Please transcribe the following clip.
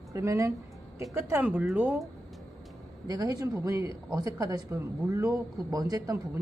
그러면은 깨끗한 물로 내가 해준 부분이 어색하다 싶으면 물로 그 먼저 했던 부분이.